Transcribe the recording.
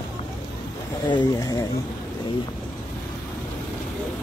Eeyyee.